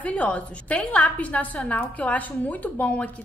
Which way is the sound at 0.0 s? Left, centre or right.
Left.